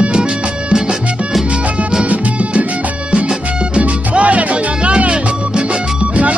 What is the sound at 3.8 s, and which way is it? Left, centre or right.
Music, right.